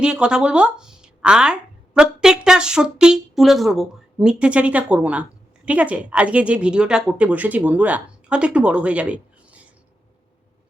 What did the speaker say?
দিয়ে কথা বলবো আর প্রত্যেকটা সত্যি তুলে ধরবো, মিথ্যাচারিতা করবো না, ঠিক আছে? আজকে যে ভিডিওটা করতে বসেছি বন্ধুরা, হয়তো একটু বড় হয়ে যাবে।